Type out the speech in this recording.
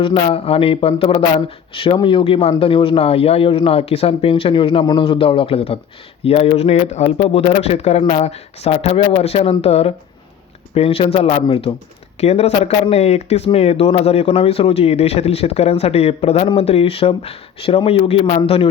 योजना आणि पंतप्रधान श्रमयोगी मानधन योजना या योजना किसान पेन्शन योजना म्हणून सुद्धा ओळखल्या जातात. या योजनेत अल्पभूधारक शेतकऱ्यांना 60व्या वर्षानंतर पेन्शनचा लाभ मिळतो. केंद्र सरकारने 31 मे 2019 रोजी देशातील शेतकऱ्यांसाठी प्रधानमंत्री श्रमयोगी मानधन.